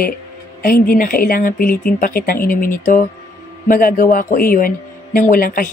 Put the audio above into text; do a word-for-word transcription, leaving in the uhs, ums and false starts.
Ay hindi na kailangan pilitin pa kitang inumin ito. Magagawa ko iyon nang walang.